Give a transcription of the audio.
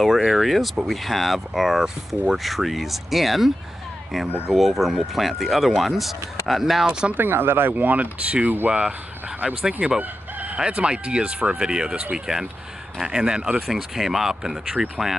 Lower areas, but we have our 4 trees in, and we'll go over and we'll plant the other ones. Now, something that I wanted to, I was thinking about, I had some ideas for a video this weekend, and then other things came up, and the tree plant.